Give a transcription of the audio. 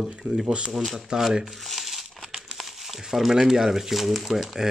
Li posso contattare e farmela inviare, perché comunque